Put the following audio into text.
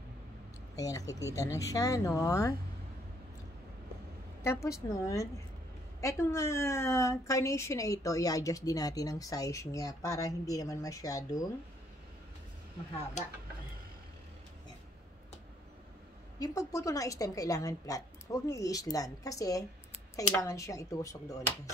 Ayan, nakikita na siya, no? Tapos nun, etong carnation na ito, i-adjust din natin ang size niya para hindi naman masyadong mahaba. Ayan. Yung pagputol ng stem, kailangan flat. Huwag niyo i-slant kasi kailangan siyang itusok doon.